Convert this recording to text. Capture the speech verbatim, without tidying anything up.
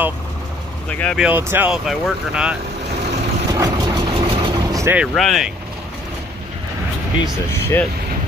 I gotta be able to tell if I work or not. Stay running. Piece of shit.